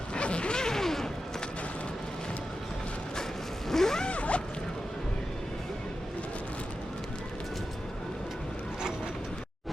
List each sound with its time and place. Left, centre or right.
0.1 s a sound: left; by 1.1 s centre
3.7 s zipper: centre
4.0 s zipper: left